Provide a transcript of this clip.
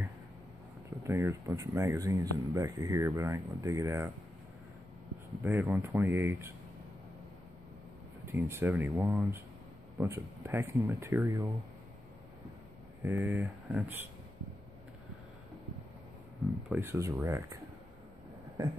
So I think there's a bunch of magazines in the back of here, but I ain't gonna dig it out. Some bad 128s, 1571s, a bunch of packing material. Yeah, that's place is a wreck.